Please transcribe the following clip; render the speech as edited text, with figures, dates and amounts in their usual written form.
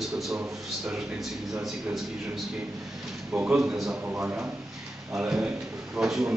Wszystko, co w starożytnej cywilizacji greckiej i rzymskiej było godne zachowania, ale wprowadziło.